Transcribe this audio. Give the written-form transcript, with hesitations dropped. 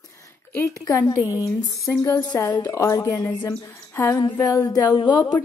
It contains single-celled organism having well-developed